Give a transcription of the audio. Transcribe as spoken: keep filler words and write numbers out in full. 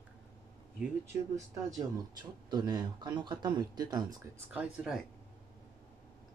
YouTube スタジオもちょっとね、他の方も言ってたんですけど、使いづらい。